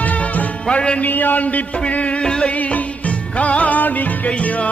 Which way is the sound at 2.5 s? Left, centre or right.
Left.